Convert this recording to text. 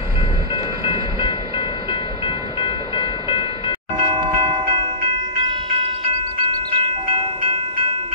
(no speech)